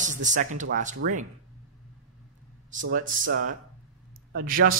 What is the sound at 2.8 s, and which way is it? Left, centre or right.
Speech, right.